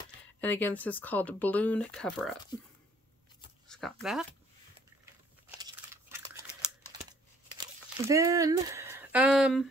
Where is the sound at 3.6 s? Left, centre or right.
Centre.